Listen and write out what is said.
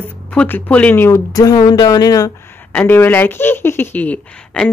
Pulling you down, down, you know. And they were like, hee hee hee hee. And